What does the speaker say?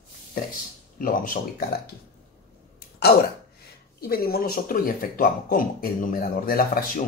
3. Lo vamos a ubicar aquí. Ahora, y venimos nosotros y efectuamos como el numerador de la fracción.